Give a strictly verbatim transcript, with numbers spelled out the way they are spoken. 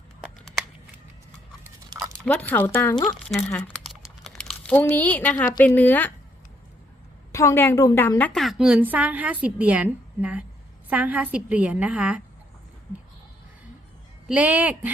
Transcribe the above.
วัดเขาตาเงาะนะคะ องค์นี้นะคะเป็นเนื้อ ทองแดงรมดำหน้ากากเงินสร้าง ห้าสิบ เหรียญนะ สร้าง ห้าสิบ เหรียญนะคะ เลข